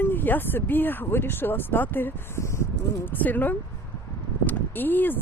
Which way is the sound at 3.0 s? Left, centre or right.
Left.